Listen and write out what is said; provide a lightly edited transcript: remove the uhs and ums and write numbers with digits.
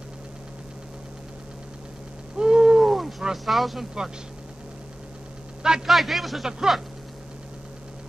Ooh, and for $1,000. That guy Davis is a crook.